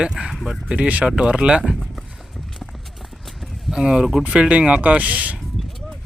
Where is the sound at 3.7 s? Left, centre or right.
Centre.